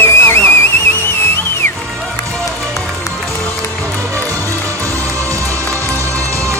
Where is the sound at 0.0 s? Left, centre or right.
Left.